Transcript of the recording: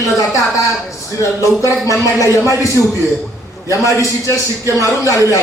न जाता आता लवकरच मनमाडला MIDC होतीये. MIDCचे शिक्के मारून झालेले आहेत.